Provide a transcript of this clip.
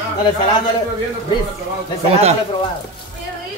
No, la ensalada no le he probado.